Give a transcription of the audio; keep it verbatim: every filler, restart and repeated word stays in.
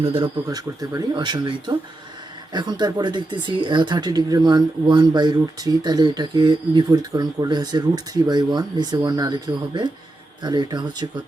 দ্বারা প্রকাশ করতে পারি, অসংজ্ঞায়িত। এখন তারপরে দেখতেছি থার্টি ডিগ্রি মান one by root three, তাহলে এটাকে বিপরীতকরণ করলে হচ্ছে root three by one, নিচে ওয়ান না লিখলেও হবে। তাহলে এটা হচ্ছে কত?